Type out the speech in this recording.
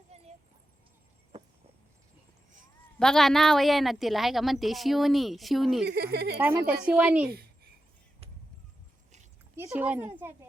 बघा नाव आहे ना तिला, आहे का? म्हणते शिवनी, शिवनी काय म्हणते, शिवानी, शिवानी.